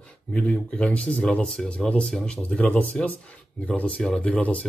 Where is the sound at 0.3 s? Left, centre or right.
Centre.